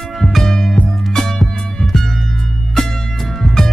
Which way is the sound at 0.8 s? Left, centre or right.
Left.